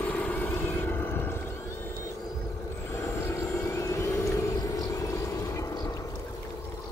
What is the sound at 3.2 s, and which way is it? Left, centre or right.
Vehicle, left.